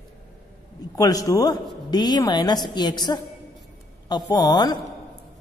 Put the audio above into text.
Equals to D minus X upon.